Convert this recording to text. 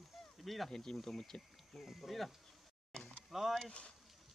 ទីប៊ី ហ៊ានជិះម៉ូតូមួយចិត្ត ប៊ីលយ។